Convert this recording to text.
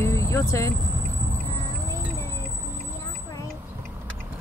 Your turn.